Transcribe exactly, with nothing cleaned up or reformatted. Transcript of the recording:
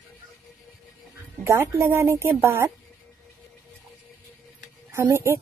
गांठ लगाने के बाद हमें एक।